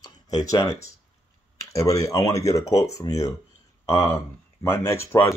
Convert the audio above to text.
Hey, Channex. Hey, buddy, I want to get a quote from you. My next project.